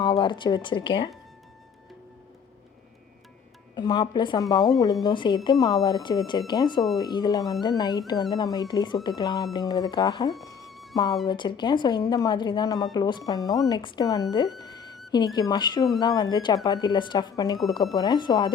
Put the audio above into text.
மாவு அரைச்சி வச்சுருக்கேன். மாப்பிள்ளை சம்பாவும் உளுந்தும் சேர்த்து மாவு அரைச்சி வச்சுருக்கேன். ஸோ இதில் வந்து நைட்டு வந்து நம்ம இட்லி சுட்டுக்கலாம் அப்படிங்கிறதுக்காக மாவு வச்சுருக்கேன். ஸோ இந்த மாதிரி தான் நம்ம க்ளோஸ் பண்ணோம். நெக்ஸ்ட்டு வந்து இன்றைக்கி மஷ்ரூம் தான் வந்து சப்பாத்தியில் ஸ்டஃப் பண்ணி கொடுக்க போகிறேன். ஸோ.